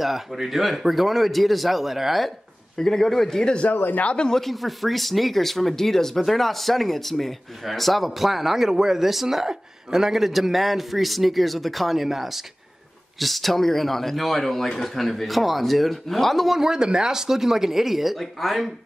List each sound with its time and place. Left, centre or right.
0.0 s speech: centre
2.8 s speech: centre
3.7 s speech: left
4.0 s speech: left
4.3 s speech: centre
16.5 s speech: centre